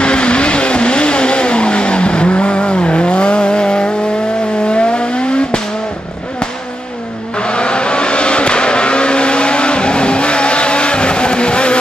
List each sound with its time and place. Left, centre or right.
0.0 s vehicle: left
7.3 s vehicle: left